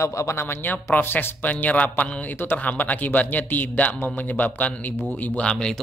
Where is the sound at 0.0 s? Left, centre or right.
Left.